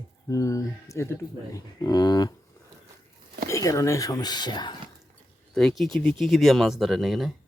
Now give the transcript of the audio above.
এতটুকু। এই কারণে সমস্যা। তো এই কি কি দিয়ে মাছ ধরেন এখানে?